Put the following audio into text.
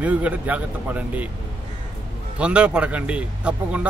మీరు కూడా జాగ్రత్త పడండి, తొందరపడకండి. తప్పకుండా.